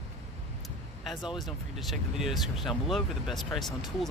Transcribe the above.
As always, don't forget to check the video description down below for the best price on tools.